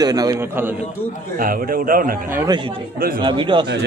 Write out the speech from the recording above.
না ওই খাওয়া যাবে। হ্যাঁ, ওটা ওটাও না কেন? হ্যাঁ, ওটাই সেটাই। হ্যাঁ, ভিডিও আছে।